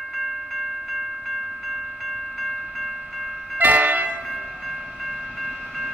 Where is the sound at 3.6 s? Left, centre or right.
Right.